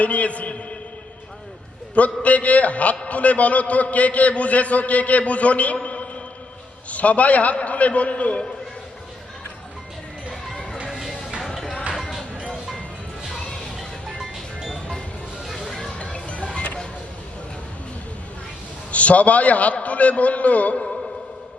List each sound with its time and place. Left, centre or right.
0.0 s a man's voice: left
2.0 s a man's voice: left
10.8 s music: centre
14.7 s music: centre
15.4 s music: centre
16.0 s music: left
18.9 s a man's voice: left